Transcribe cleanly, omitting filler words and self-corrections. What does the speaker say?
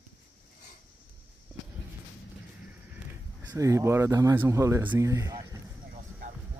Isso aí, bora dar mais um rolezinho aí.